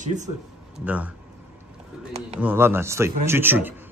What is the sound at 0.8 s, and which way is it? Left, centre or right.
Speech, centre.